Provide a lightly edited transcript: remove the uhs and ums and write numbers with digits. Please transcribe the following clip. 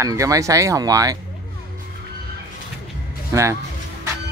Cái máy sấy hồng ngoại nè.